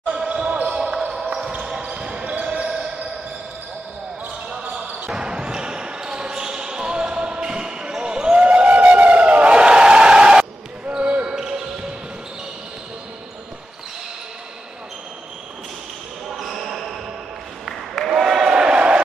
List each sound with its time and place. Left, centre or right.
0.1 s basketball bounce: right
4.5 s basketball bounce: right
5.1 s basketball bounce: centre
11.2 s basketball bounce: centre
16.3 s basketball bounce: centre
17.6 s applause: centre
18.1 s a sound: centre
18.5 s crowd: right